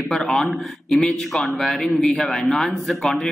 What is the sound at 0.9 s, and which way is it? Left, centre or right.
A man's voice, centre.